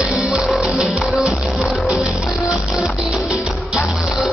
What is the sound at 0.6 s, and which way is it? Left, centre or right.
Music, right.